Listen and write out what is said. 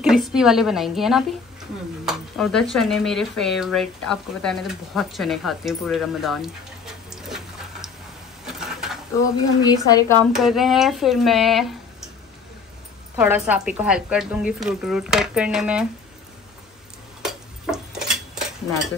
Crispy वाले बनाएंगे, है ना अभी। और उधर चने मेरे फेवरेट, आपको पता है मैं तो बहुत चने खाती हूँ पूरे रमज़ान। तो अभी हम ये सारे काम कर रहे हैं, फिर मैं थोड़ा सा आप ही को हेल्प कर दूंगी फ्रूट व्रूट कट करने में। मैं तो।